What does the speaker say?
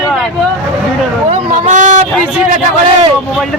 ও মামা, পিছি ব্যথা করে। মোবাইলটা।